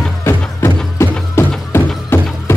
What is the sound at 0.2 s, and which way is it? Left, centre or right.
Music, left.